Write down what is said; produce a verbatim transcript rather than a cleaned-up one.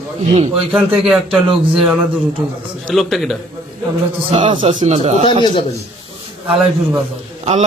ওইখান থেকে একটা লোক যে আমাদের উঠে দিচ্ছে। সে লোকটা কেটা? আমরা তো আচ্ছা, কোথায় নিয়ে যাবেন? আলাইপুর বাজার। আল্লাহ।